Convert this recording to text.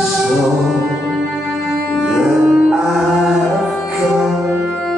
So that I have come.